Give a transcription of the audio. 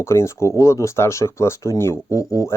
Українського уладу старших пластунів УУСП.